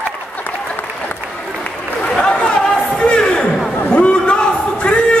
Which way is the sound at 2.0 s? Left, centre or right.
Centre.